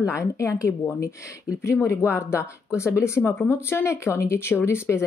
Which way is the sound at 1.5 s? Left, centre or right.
Centre.